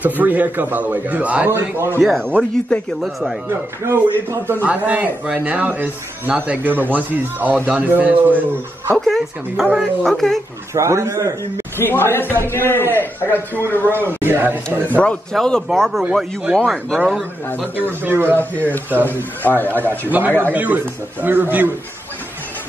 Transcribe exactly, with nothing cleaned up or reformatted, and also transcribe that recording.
It's a free haircut, by the way, guys. Do I think? Yeah, what do you think it looks like? No, no, it popped on your I think right now it's not that good, but once he's all done and finished with, Okay. it's gonna be All right. Okay. What do you think? Keep I just got two. I got two in a row. Yeah, I haven't started. Bro, tell the barber what you want, bro. Let the review it up here and stuff. All right, I got you. Let me review I got, I got it. Let me review it.